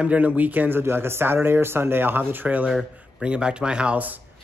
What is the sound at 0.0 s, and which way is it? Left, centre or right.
Speech, right.